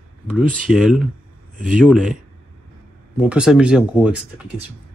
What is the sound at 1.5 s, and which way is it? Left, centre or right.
Speech, right.